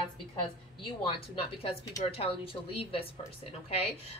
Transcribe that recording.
Because you want to, not because people are telling you to leave this person, okay?